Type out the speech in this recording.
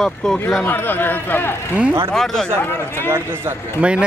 आपको खिलाना? 8-10 हजार रुपया खर्चा, 8-10 हजार रुपया। महीने।